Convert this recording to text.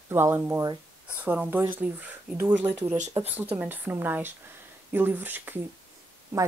Do Alan Moore. Foram dois livros e duas leituras absolutamente fenomenais e livros que, mais